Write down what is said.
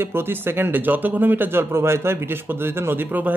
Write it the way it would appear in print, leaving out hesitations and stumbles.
প্রতি সেকেন্ডে যত ঘনমিটার জল প্রবাহিত হয়, ব্রিটিশ পদ্ধতিতে নদী প্রবাহে।